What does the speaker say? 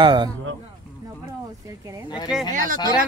No, pero si él quiere. Es que, mira,